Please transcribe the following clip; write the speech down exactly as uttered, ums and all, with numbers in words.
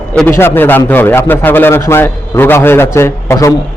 এ বিষয়ে আপনাকে জানতে হবে। আপনার ছাগলে অনেক সময় রোগা হয়ে যাচ্ছে, পশম।